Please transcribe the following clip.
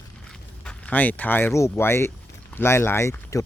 ให้ถ่ายรูปไว้หลายๆ จุด